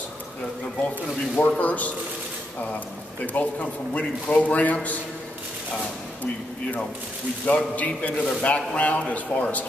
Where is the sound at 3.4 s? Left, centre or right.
Left.